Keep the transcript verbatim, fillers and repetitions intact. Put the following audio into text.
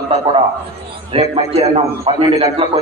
అంతా కూడా రేపు మధ్యాహ్నం పన్నెండు గంటలకు.